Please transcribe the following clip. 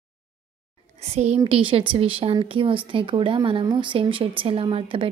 Same T shirts విషయానికి వస్తే కూడా మనము సేమ్ షర్ట్స్ ఎలా మడత.